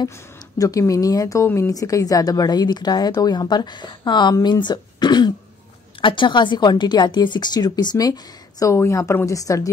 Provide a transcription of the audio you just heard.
जो कि मिनी है, तो मिनी से कहीं ज़्यादा बड़ा ही दिख रहा है। तो यहाँ पर मीन्स अच्छा खासी क्वांटिटी आती है 60 रुपीज़ में। सो यहाँ पर मुझे सर्दी।